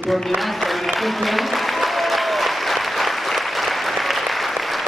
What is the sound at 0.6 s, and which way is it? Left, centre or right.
Applause, centre.